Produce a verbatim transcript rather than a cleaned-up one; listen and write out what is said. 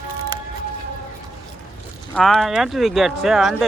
આ entry gate છે અંદર.